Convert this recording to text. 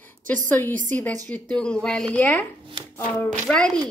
Just so you see that you're doing well, yeah? Alrighty.